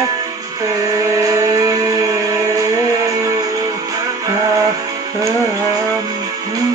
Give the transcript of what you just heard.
(no speech)